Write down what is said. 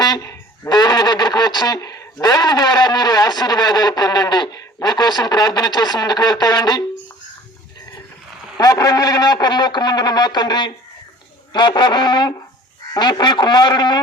దేవుని దగ్గరికి వచ్చి దేవుని ద్వారా మీరు ఆశీర్వాదాలు పొందండి. మీకోసం ప్రార్థన చేసి ముందుకు వెళ్తామండి. మా ప్రేమ కలిగిన పరలోకమందున్న మా తండ్రి, మా ప్రభువును, నీ ప్రియ కుమారుడును.